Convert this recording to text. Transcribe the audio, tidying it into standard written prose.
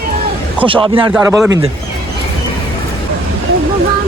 Koş, abi nerede? Arabada bindi. Babam.